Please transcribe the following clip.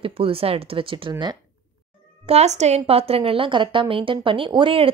புதுசாக எடுத்து வச்சுட்டு இருந்தேன். காஸ்ட் அயன் பாத்திரங்கள்லாம் கரெக்டாக மெயின்டைன் பண்ணி ஒரே இடத்துல.